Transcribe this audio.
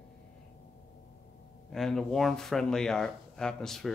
And a warm, friendly atmosphere.